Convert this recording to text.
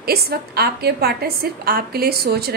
इस वक्त आपके पार्टनर सिर्फ आपके लिए सोच रहे।